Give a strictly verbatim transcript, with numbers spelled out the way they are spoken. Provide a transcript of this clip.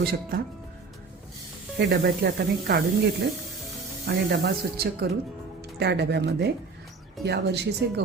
शकता, हे डब्यातले आता मी काढून घेतले आणि डबा स्वच्छ करून त्या डब्यामध्ये या वर्षीचे गहू.